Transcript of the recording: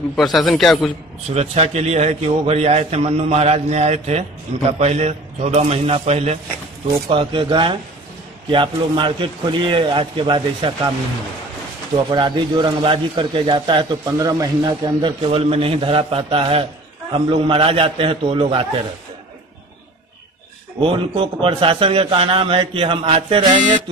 प्रशासन क्या कुछ सुरक्षा के लिए है कि वो घड़ी आए थे, मन्नू महाराज ने आए थे इनका पहले 14 महीना पहले, तो वो कह के गए कि आप लोग मार्केट खोलिए, आज के बाद ऐसा काम नहीं होगा। तो अपराधी जो रंगबाजी करके जाता है तो 15 महीना के अंदर केवल में नहीं धरा पाता है। हम लोग मारा जाते हैं तो वो लोग आते रहते हैं। वो उनको प्रशासन का कहना है कि हम आते रहेंगे।